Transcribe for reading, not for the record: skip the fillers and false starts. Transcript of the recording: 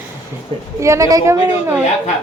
એને કઈ ખબર ન હોય. આખા.